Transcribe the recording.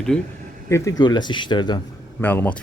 Evdə görüləsi işlərdən məlumat.